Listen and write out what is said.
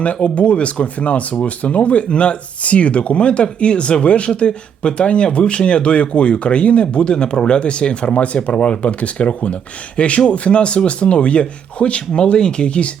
Обов'язком фінансової установи на цих документах і завершити питання вивчення, до якої країни буде направлятися інформація про ваш банківський рахунок. Якщо у фінансової установи є хоч маленький якийсь